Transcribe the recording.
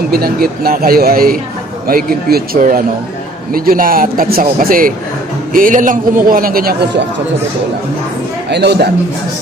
Binanggit na kayo ay magiging future ano, medyo na-touch ako kasi ilan lang kumukuha ng ganyang kurso actually, sa totoo lang. I know that.